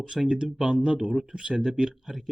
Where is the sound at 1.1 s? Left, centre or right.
Centre.